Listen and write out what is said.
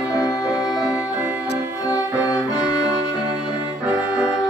(no speech)